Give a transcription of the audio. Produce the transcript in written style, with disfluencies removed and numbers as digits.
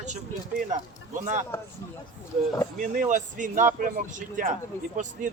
Щоб людина, вона змінила свій напрямок життя і послідувала.